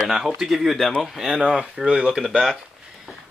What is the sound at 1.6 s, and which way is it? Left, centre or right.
Speech, centre.